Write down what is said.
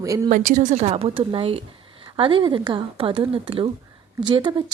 మంచి రోజులు రాబోతున్నాయి. అదేవిధంగా పదోన్నతులు, జీతభత్యాలు.